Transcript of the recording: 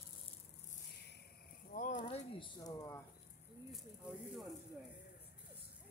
Alrighty, so how are you doing today?